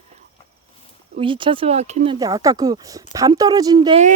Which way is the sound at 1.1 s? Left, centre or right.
Centre.